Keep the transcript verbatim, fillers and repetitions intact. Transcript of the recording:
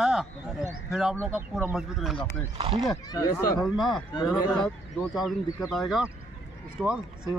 फिर आप लोग का पूरा मजबूत रहेगा पेट, ठीक है? समझ में आया? पहला पहला दो चार दिन दिक्कत आएगा, उसके बाद सही।